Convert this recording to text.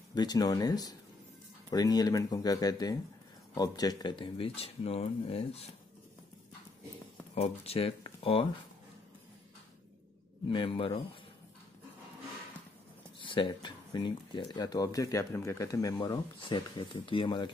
Which known as, और इन्हीं element को हम क्या कहते हैं, ऑब्जेक्ट कहते हैं, which known as object और member of set, या तो ऑब्जेक्ट या फिर हम क्या कहते हैं, member of set कहते हैं। तो ये हमारा।